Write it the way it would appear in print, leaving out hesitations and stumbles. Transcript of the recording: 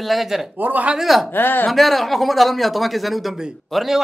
Laga jaray. War waxaa dhiba. Mandheera waxba kuma dhalan miya 10kii sano u dambeeyey? Warniyo.